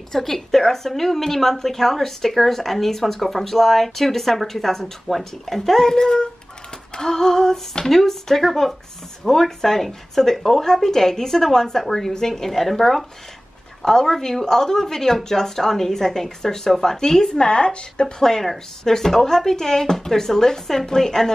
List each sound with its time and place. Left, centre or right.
0.1 s a woman's voice: centre; by 18.1 s left
18.9 s a woman's voice: centre